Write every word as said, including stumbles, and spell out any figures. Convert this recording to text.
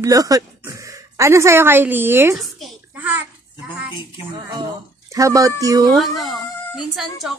Blot. Ano sa'yo, Kylie? Cheesecake. Lahat. Diba cake yung ano? How about you? Ano, minsan chocolate.